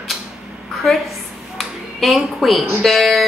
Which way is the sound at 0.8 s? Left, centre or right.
Centre.